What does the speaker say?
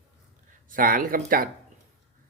สารกำจัด